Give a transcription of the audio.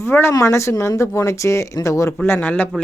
எவ்வளோ மனசு நொந்து போணுச்சு. இந்த ஒரு பிள்ளை நல்ல பிள்ளை.